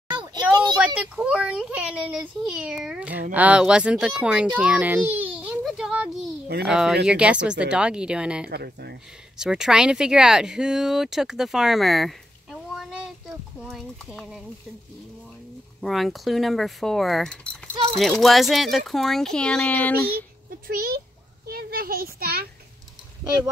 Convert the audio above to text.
No, but the corn cannon is here. Oh, no. Oh, it wasn't the corn cannon. And the doggy. Oh, your guess was the doggy doing it. Cutter thing. So we're trying to figure out who took the farmer. I wanted the corn cannon to be one. We're on clue number 4. So and it wasn't the corn cannon. The tree, here's the haystack. Wait,